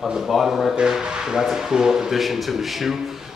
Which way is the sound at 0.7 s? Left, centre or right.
Centre.